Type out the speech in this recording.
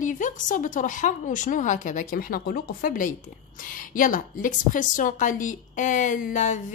L'hiver صابت روحها وشنو هكذا، كيما حنا نقولوا قفة بلا يدين. يلا، l'expression قال لي elle.